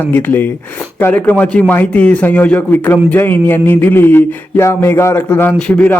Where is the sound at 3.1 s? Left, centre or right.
Left.